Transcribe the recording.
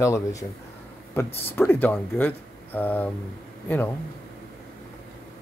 Television, but it's pretty darn good. You know.